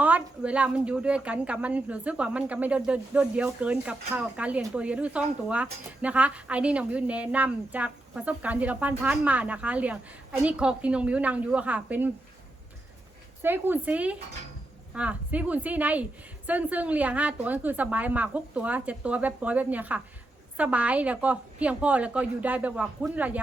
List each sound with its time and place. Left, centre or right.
0.0 s speech: centre
13.4 s speech: centre